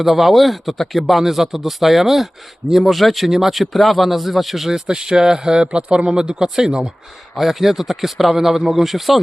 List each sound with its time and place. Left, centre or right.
0.0 s speech: centre
4.9 s speech: centre
7.3 s speech: centre